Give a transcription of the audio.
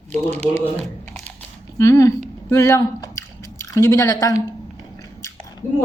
Bagol-bol ka na eh. Yun lang. Hindi binalatan. Hindi mo.